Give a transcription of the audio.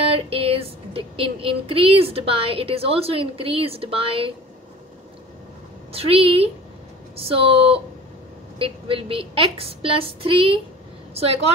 Is increased by, it is also increased by 3, so it will be x plus 3. So according